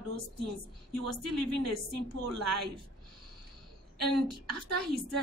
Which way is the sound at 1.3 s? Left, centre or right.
Right.